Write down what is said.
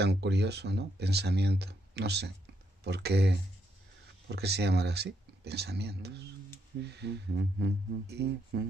Tan curioso, ¿no? Pensamiento. No sé por qué se llamará así, pensamientos.